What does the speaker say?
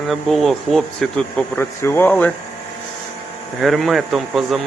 Не було, хлопці тут попрацювали. Герметом.